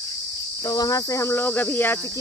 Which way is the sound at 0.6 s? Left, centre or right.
Left.